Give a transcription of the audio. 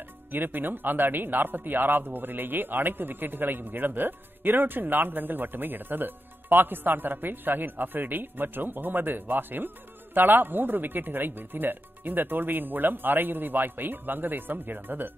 இருப்பினும் அந்த அணி 46வது ஓவரிலேயே அனைத்து விக்கெட்டுகளையும் இழந்து 204 ரன்கள் மட்டுமே எடுத்தது. பாகிஸ்தான் தரப்பில் ஷஹீன் அஃப்ரிடி மற்றும் முகமது வாசிம் தலா 3 விக்கெட்டுகளை வீழ்த்தினர். இந்த தோல்வியின் மூலம் அரையிறுதி வாய்ப்பை வங்கதேசம் இழந்தது.